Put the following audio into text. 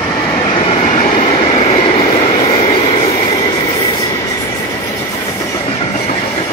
(no speech)